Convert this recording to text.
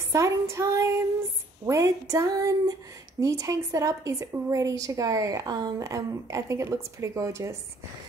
Exciting times, we're done. New tank setup is ready to go, and I think it looks pretty gorgeous.